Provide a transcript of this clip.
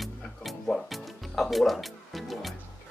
D'accord. Voilà. À Bourg-la-Reine.